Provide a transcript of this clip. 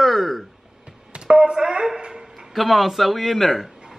You know what I'm saying? Come on, so we in there.